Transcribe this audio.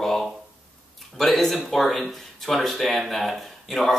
But it is important to understand that, you know, our